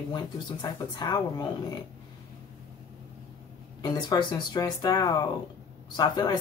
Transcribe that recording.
Went through some type of tower moment. And this person's stressed out. So I feel like